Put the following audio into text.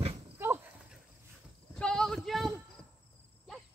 Go. Go, jump. Yes.